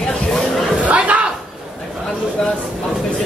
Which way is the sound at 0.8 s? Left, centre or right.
Right.